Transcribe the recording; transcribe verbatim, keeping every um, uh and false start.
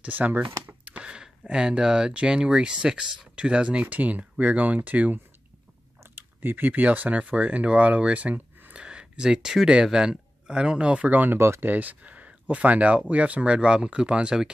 December. And uh, January sixth, two thousand eighteen, we are going to the P P L Center for Indoor Auto Racing. It's a two-day event. I don't know if we're going to both days. We'll find out. We have some Red Robin coupons that we